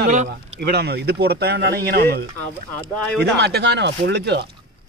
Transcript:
ഇവിടെ വന്നത്. ഇത് പുറത്തായോണ്ടാണ് ഇങ്ങനെ വന്നത്. ഇത് മറ്റേ സാധനമാ, പൊള്ളിച്ചതാ.